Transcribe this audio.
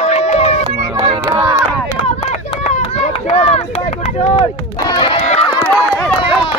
সীমানার বাইরে।